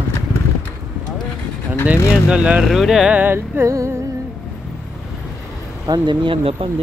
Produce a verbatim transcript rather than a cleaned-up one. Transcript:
Pandemiando en la rural. Pandemiando, pandemiando.